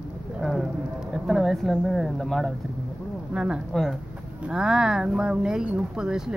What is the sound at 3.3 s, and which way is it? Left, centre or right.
Speech, centre.